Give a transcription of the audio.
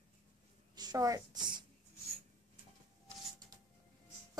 Shorts.